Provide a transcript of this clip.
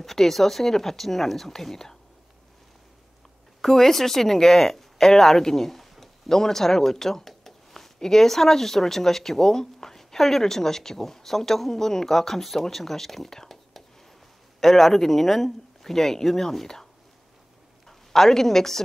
FDA에서 승인을 받지는 않은 상태입니다. 그 외에 쓸 수 있는 게 L-아르기닌. 너무나 잘 알고 있죠? 이게 산화질소를 증가시키고 혈류를 증가시키고 성적 흥분과 감수성을 증가시킵니다. L-아르기닌은 굉장히 유명합니다. 아르긴 맥스.